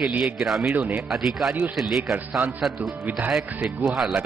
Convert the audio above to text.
के लिए ग्रामीणों ने अधिकारियों से लेकर सांसद विधायक से गुहार लगा।